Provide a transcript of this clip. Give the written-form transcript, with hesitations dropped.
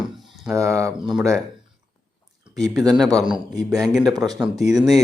നമ്മുടെ PP തന്നെ പറഞ്ഞു, ഈ ബാങ്കിന്റെ പ്രശ്നം തീരുന്നേ.